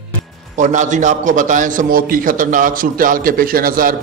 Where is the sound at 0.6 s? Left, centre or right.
Right.